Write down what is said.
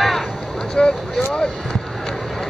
Lanjut.